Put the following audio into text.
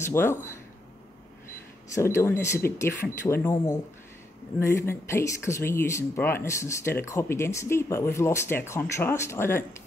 As well. So we're doing this a bit different to a normal movement piece because we're using brightness instead of copy density, but we've lost our contrast. I don't